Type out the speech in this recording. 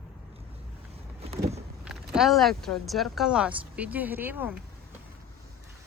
Електродзеркала з підігрівом.